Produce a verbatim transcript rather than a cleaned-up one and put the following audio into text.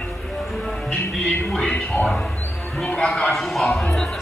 ยินดีด้วยชอนดวงปราการของมาโค